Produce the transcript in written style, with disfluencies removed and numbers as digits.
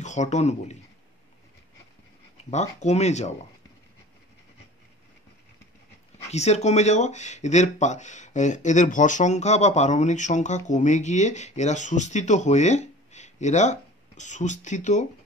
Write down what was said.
বিঘটন বলি বা কমে যাওয়া। কিসের কমে যাওয়া? এদের ভর সংখ্যা বা পারমাণবিক সংখ্যা কমে গিয়ে এরা সুস্থিত হয়ে, এরা সুস্থিত।